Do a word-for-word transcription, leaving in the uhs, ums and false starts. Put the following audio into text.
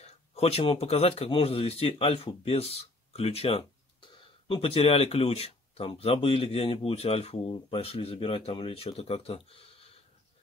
Хотим вам показать, как можно завести Альфу без ключа. Ну, потеряли ключ, там, забыли где-нибудь Альфу, пошли забирать там или что-то как-то.